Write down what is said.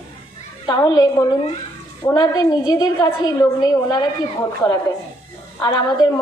তাহলে বলুন, ওনাদের নিজেদের কাছেই লোক নেই, ওনারা কি ভোট করাবেন? আর আমাদের।